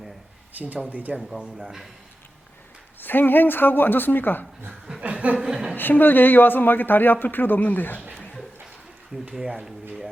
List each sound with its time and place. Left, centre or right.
0.6 s speech: right
1.2 s speech: centre
3.0 s speech: left
5.0 s chuckle: right
5.7 s speech: left
9.3 s speech: centre